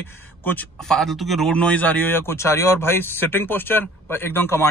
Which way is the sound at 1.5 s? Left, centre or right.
Left.